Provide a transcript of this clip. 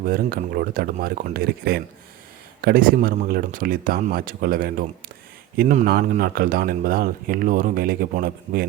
வெறும் கண்களோடு தடுமாறி கொண்டு இருக்கிறேன். கடைசி மருமகளிடம் சொல்லித்தான் மாற்றிக்கொள்ள வேண்டும். இன்னும் 4 நாட்கள் தான் என்பதால் எல்லோரும் வேலைக்கு போன பின்பு.